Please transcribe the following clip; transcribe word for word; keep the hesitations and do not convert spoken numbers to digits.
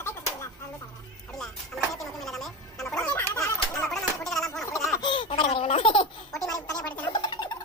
நம்ம குடும்பம் நம்ம குடும்பம் குட்டிகளெல்லாம் போகணும், புரியுதா? பொட்டி மாதிரி தனியா படுத்தணும்.